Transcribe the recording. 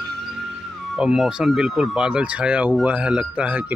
और मौसम बिल्कुल बादल छाया हुआ है, लगता है कि।